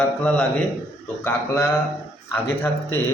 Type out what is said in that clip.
কাতলা লাগে। তো কাতলা আগে থাকতে।